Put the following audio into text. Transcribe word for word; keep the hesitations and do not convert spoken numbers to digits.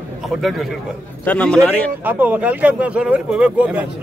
அவர் தான் சொல்லியிருப்பார். சார், நம்ம நிறைய அப்போ கல்காம் சொன்னவர் இப்போ கோ பேக்.